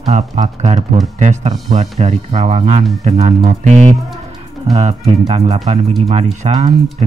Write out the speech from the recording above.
Pagar bordes terbuat dari kerawangan dengan motif bintang 8 minimalisan.